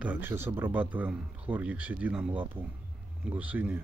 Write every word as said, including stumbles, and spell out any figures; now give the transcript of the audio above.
Так, сейчас обрабатываем хлоргексидином лапу гусыни.